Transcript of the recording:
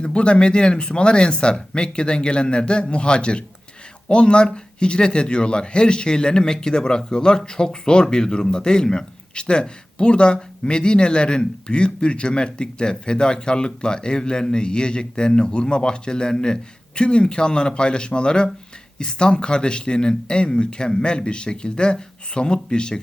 Burada Medine'li Müslümanlar Ensar, Mekke'den gelenler de muhacir. Onlar hicret ediyorlar. Her şeylerini Mekke'de bırakıyorlar. Çok zor bir durumda değil mi? İşte burada Medinelerin büyük bir cömertlikle, fedakarlıkla evlerini, yiyeceklerini, hurma bahçelerini, tüm imkanlarını paylaşmaları İslam kardeşliğinin en mükemmel bir şekilde, somut bir şekilde.